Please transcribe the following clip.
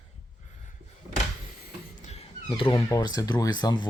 На другому поверсі другий санвузол.